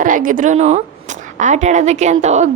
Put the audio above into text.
ಆಗಿದ್ರು ಆಟ ಆಡೋದಕ್ಕೆ ಅಂತ ಹೋಗಿ.